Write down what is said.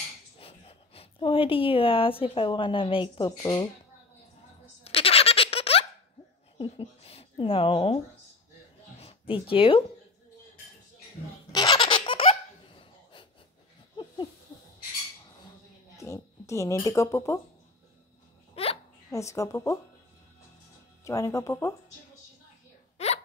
Why do you ask if I want to make poo-poo? No. Did you? Do you need to go poo-poo? Let's go poo-poo. Do you want to go poo-poo?